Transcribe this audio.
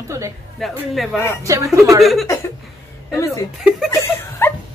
Today. That will never happen. Check me tomorrow. Let me see.